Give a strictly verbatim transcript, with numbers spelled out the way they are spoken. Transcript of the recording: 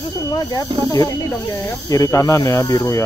Semua Gap, ini dong Gap. Kiri kanan ya biru ya.